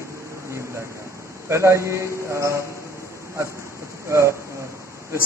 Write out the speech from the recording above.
ये मिला गया। पहला ये आज।